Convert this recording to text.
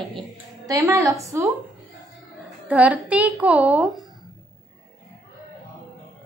તો એમાં લખશું, ધરતી કો.